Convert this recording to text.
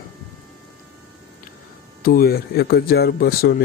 તુવેર 1200.